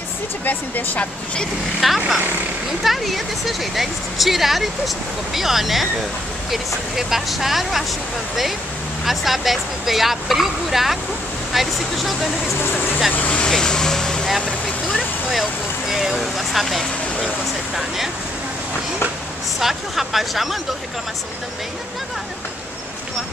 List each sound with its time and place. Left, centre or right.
0.5 s speech: left
1.8 s speech: centre
9.0 s speech: centre
13.5 s vehicle: centre
15.9 s speech: centre
19.6 s speech: centre